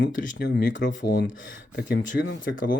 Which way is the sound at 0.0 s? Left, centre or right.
Left.